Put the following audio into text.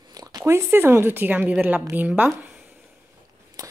Questi sono tutti i cambi per la bimba.